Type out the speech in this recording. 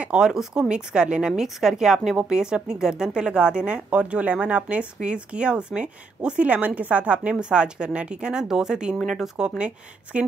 और उसको मिक्स कर लेना है। मिक्स करके आपने वो पेस्ट अपनी गर्दन पे लगा देना है और जो लेमन आपने स्क्वीज़ किया उसमें, उसी लेमन के साथ आपने मसाज करना है, ठीक है ना। 2 से 3 मिनट उसको अपने स्किन।